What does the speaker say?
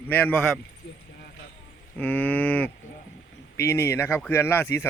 แม่นบ่ครับ ปีนี้นะครับเขื่อนราศีส